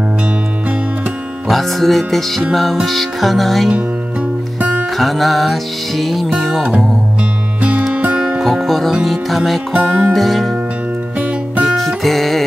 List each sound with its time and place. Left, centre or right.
1.5 s music: centre
4.9 s music: centre
7.9 s music: right
8.4 s music: centre
9.7 s music: centre
10.1 s music: centre
11.6 s music: centre